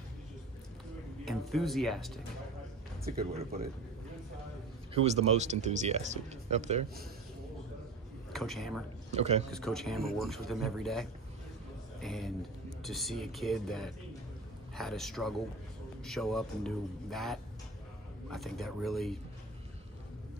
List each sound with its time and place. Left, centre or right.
1.2 s speech: centre
3.1 s speech: right
4.9 s speech: right
8.3 s speech: centre
9.1 s speech: right
9.5 s speech: centre